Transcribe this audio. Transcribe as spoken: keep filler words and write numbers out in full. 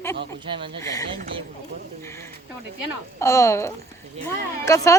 Ờ, có sao.